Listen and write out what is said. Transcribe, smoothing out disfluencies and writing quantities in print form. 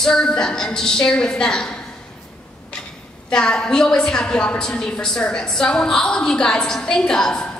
Serve them and to share with them that we always have the opportunity for service. So I want all of you guys to think of